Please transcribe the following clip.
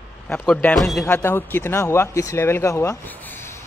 मैं आपको डैमेज दिखाता हूँ कितना हुआ, किस लेवल का हुआ।